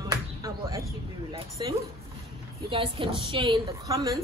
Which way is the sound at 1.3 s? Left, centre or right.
Centre.